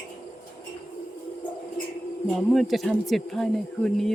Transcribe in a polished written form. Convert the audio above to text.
หมอมืดจะทำเสร็จภายในคืนนี้